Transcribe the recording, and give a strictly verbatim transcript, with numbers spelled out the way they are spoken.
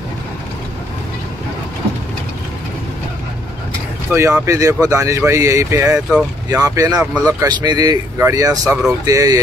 तो यहाँ पे देखो दानिश भाई यहीं पे है। तो यहाँ पे ना मतलब कश्मीरी गाड़ियाँ सब रोकते हैं।